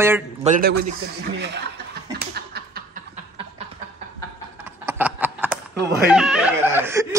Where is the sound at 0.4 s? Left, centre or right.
Right.